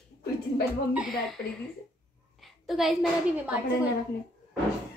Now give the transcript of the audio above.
कुछ दिन पहले मम्मी की डांट पड़ी थी। तो गाइस मैंने अभी वीमार्ट से रखने।